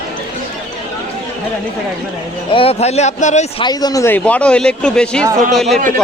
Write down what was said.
তাহলে আপনার ওই সাইজ অনুযায়ী, বড় হইলে একটু বেশি, ছোট হইলে একটু কম।